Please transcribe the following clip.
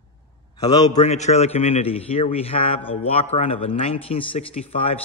Hello, Bring a Trailer community. Here we have a walk around of a 1965